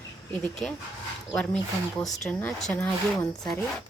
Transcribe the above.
ಇದಕ್ಕೆ ವರ್ಮಿ ಕಂಪೋಸ್ಟನ್ನು ಚೆನ್ನಾಗಿ ಒಂದು ಸಾರಿ.